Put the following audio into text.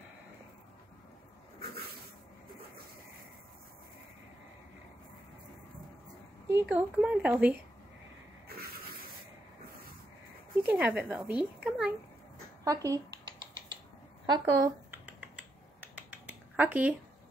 Here you go. Come on, Velvy. You can have it, Velvy. Come on. Hucky. Huckle. Hucky.